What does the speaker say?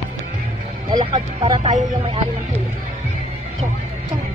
Lalakad para tayo yung may-ari ng pool. Chok, chok.